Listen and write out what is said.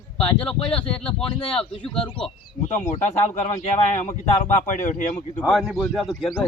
પાજેલો પડ્યો છે એટલે પાણી નહીં આવતું, શું કરું કો? હું તો મોટા સાલ કરવા કહેવાય, એમ કીધું તારો બાપ પડ્યો છે એમ કીધું. હા, નહીં બોલતી, આ તો ઘેર.